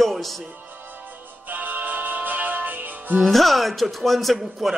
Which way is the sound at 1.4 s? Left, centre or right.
Right.